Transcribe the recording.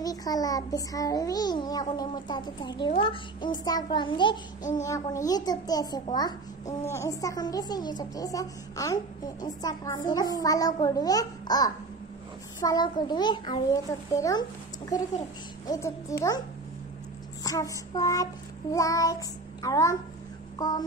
Khan la bisaribi, enia kurina moi tate thakibo, Instagram te, enia kurina YouTube te ase koa, enia Instagram te ase, YouTube te ase, and Instagram te follow kuri dibi, follow kuri dibi, aru YouTube te toh, kuri kuri, YouTube te toh subscribe, likes, aru comment.